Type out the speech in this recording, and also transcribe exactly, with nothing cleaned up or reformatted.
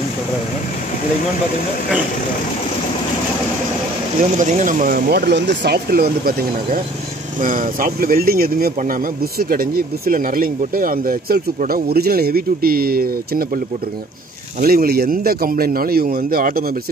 சொல்கிறாங்க. இதில் இன்னொன்று பார்த்தீங்கன்னா இது வந்து பார்த்தீங்கன்னா நம்ம மோட்டரில் வந்து சாஃப்ட்டில் வந்து பார்த்தீங்கன்னாக்கா சாஃப்ட்டில் வெல்டிங் எதுவுமே பண்ணாமல் புஷ்ஷு கடைஞ்சி புஷ்ஷில் நரலிங் போட்டு அந்த எக்ஸல் சூப்பரோட original heavy duty சின்ன பல்லு போட்டிருக்குங்க. அதனால் இவங்களுக்கு எந்த கம்ப்ளைண்ட்னாலும் இவங்க வந்து ஆட்டோமொபைல்ஸ்.